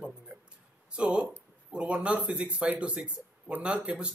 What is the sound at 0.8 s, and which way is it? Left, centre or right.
A man's voice, centre.